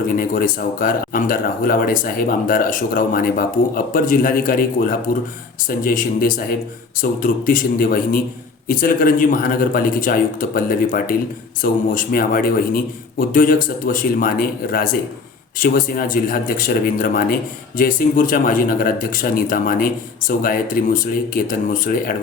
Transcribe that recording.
विनय कोरे सावकार, आमदार राहुल आवाडे साहेब, आमदार अशोकराव माने बापू, अप्पर जिल्हाधिकारी कोल्हापूर संजय शिंदे साहेब, सौ तृप्ती शिंदे वहिनी, इचलकरंजी महानगरपालिकेच्या आयुक्त पल्लवी पाटील, सौ मोशमी आवाडे वहिनी, उद्योजक सत्वशील माने राजे, शिवसेना जिल्हाध्यक्ष रवींद्र माने, जयसिंगपूरच्या माजी नगराध्यक्षा नीता माने, सौ गायत्री मुसळे, केतन मुसळे, ॲड.